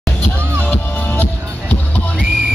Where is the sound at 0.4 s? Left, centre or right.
Right.